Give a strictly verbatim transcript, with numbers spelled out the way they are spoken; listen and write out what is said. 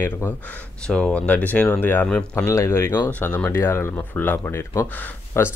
இருக்கும். ஸோ அந்த டிசைன் வந்து யாருமே பண்ணல இது வரைக்கும். ஸோ அந்த மாதிரி டிஆர்எல் நம்ம ஃபுல்லாக பண்ணியிருக்கோம். ஃபஸ்ட்.